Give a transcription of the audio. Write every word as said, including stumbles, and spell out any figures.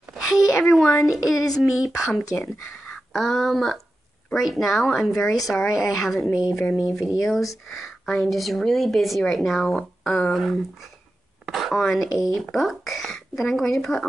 Hey everyone, it is me, Pumpkin. Um, right now, I'm very sorry I haven't made very many videos. I'm just really busy right now, um, on a book that I'm going to put